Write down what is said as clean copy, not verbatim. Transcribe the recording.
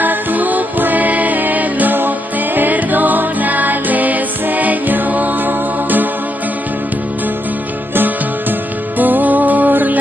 Tu pueblo, perdónale, Señor. Por